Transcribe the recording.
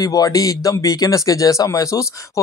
Body एकदम weakness के जैसा महसूस।